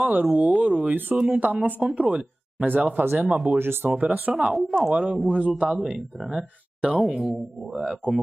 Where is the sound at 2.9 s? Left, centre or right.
Right.